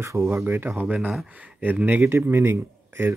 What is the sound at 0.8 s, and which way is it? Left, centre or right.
Speech, right.